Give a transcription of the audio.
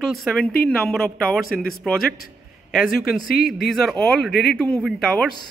Total 17 number of towers in this project. As you can see, these are all ready to move in towers.